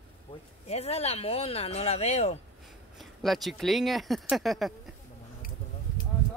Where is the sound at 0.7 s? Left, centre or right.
Left.